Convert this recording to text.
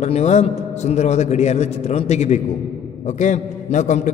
ನೀವು ಸುಂದರವಾದ ಗಡಿಯಾರದ ಚಿತ್ರವನ್ನು ತೆಗಿಬೇಕು. ಓಕೆ, ನಾವು ಕಮ್ ಟು.